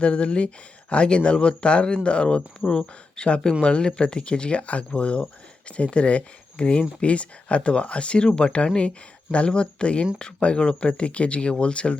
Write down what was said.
ದರದಲ್ಲಿ, ಹಾಗೆ 46ರಿಂದ 63 ಶಾಪಿಂಗ್ ಮಾಲಲ್ಲಿ ಪ್ರತಿ ಕೆಜಿಗೆ ಆಗ್ಬೋದು. ಸ್ನೇಹಿತರೆ, ಗ್ರೀನ್ ಪೀಸ್ ಅಥವಾ ಹಸಿರು ಬಟಾಣಿ 48 ರೂಪಾಯಿಗಳು ಪ್ರತಿ ಕೆಜಿಗೆ ಹೋಲ್ಸೇಲ್.